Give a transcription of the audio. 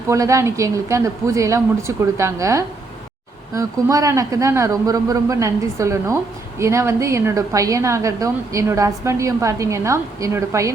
போல தான் அன்றைக்கி எங்களுக்கு அந்த பூஜையெல்லாம் முடிச்சு கொடுத்தாங்க. குமாரனுக்கு தான் நான் ரொம்ப ரொம்ப ரொம்ப நன்றி சொல்லணும். ஏன்னா வந்து என்னோடய பையனாகட்டும் என்னோடய ஹஸ்பண்டையும் பார்த்தீங்கன்னா, என்னோடய பையன்.